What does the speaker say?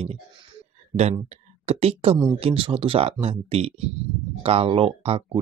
Dan ketika mungkin suatu saat nanti kalau aku